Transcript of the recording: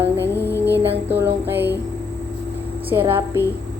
Nanghihingi ng tulong kay Serapi.